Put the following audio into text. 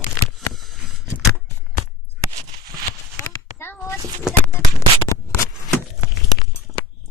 3 or 6 stand up.